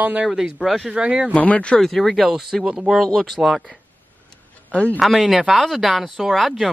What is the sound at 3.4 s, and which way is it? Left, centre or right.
Speech, centre.